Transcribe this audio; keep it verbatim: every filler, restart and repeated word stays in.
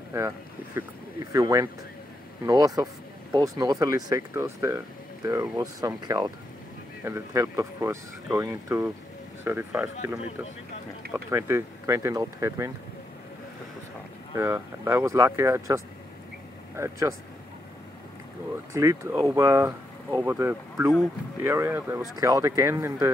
Yeah, if you if you went north of both northerly sectors, there there was some cloud, and it helped, of course, going into thirty-five kilometers, yeah. But twenty, twenty knot headwind. That was hard. Yeah, and I was lucky. I just I just glid over over the blue area. There was cloud again in the.